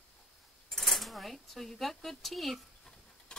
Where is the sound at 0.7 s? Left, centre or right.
Centre.